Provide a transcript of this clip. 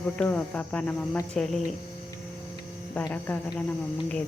ಬಿಟ್ಟು ಪಾಪ ನಮ್ಮಮ್ಮ ಚಳಿ ಬರೋಕ್ಕಾಗಲ್ಲ ನಮ್ಮಮ್ಮಂಗೆ.